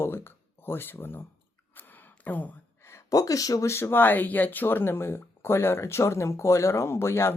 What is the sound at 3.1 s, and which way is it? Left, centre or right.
Speech, left.